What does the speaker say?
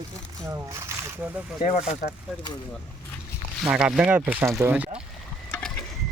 చేయబట్టాం sir. నాకు అర్థం కాదు ప్రశాంత్.